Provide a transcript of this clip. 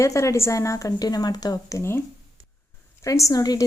ಇದೇ ಥರ design continue ಮಾಡ್ತಾ ಹೋಗ್ತೀನಿ ಫ್ರೆಂಡ್ಸ್. ನೋಡಿ.